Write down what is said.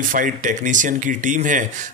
Technician की team है।